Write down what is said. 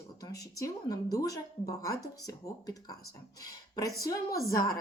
Тому що тіло нам дуже багато всього підказує. Працюємо зараз.